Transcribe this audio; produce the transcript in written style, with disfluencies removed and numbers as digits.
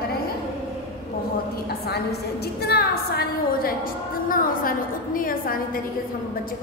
करेंगे बहुत ही आसानी से, जितना आसानी हो जाए, जितना आसानी उतनी आसानी तरीके से हम बच्चे को।